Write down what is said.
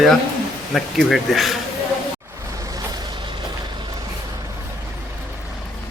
या, नक्की भेट द्या.